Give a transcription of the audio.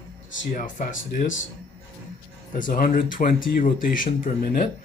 See how fast it is. That's 120 rotation per minute.